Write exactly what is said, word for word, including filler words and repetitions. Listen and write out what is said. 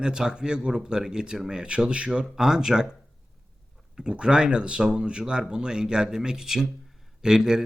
Takviye grupları getirmeye çalışıyor. Ancak Ukraynalı savunucular bunu engellemek için ellerine